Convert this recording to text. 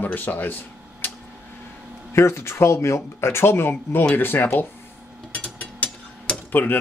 Size. Here's the 12 millimeter sample. Put it in.